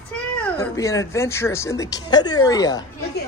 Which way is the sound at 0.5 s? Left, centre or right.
Centre.